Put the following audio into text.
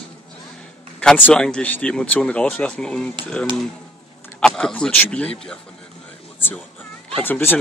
Kannst du eigentlich die Emotionen rauslassen und abgebrüht spielen? Lebt ja von den Emotionen. Ne? Kannst du ein bisschen